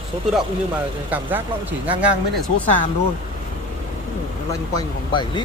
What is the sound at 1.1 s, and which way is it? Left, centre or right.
Speech, centre.